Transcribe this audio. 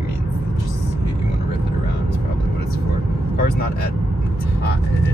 Means just you want to rip it around is probably what it's for. Car's not at